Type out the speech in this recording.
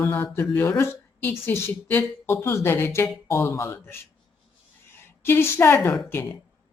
Hatırlıyoruz. X eşittir 30 derece olmalıdır. Kirişler dörtgeni.